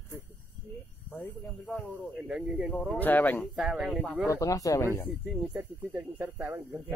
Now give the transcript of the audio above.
Bayi yang mriko loro. Loro. Ceweng. Ceweng. Loro tengah ceweng ya. Siji ngisor siji ngisor ceweng.